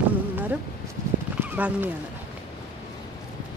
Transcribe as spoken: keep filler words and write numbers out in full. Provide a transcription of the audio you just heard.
നിന്നാലും ഭംഗിയാണ്.